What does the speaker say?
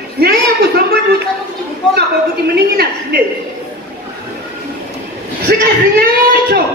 Nyaya yekuzombondiudza kuti kukoma kwokuti munin'ina zvinei. Zvikazi nyaya yacho.